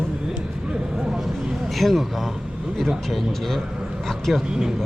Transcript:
행어가 이렇게 이제 바뀌었는 거.